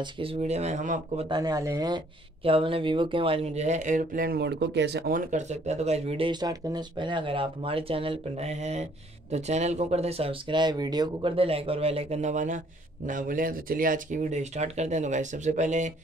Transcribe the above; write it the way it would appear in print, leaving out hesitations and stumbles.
आज की इस वीडियो में हम आपको बताने वाले हैं कि आप अपने वीवो के मोबाइल में जो है एयरप्लेन मोड को कैसे ऑन कर सकते हैं। तो guys video start करने से पहले अगर आप हमारे चैनल पर नए हैं तो चैनल को कर दें सब्सक्राइब, वीडियो को कर दें लाइक और बेल आइकन दबाना ना भूलें। तो चलिए आज की वीडियो स्टार्ट करते हैं। तो गाइस सबसे पहले